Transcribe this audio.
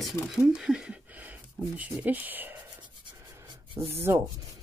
Machen und nicht wie ich. So.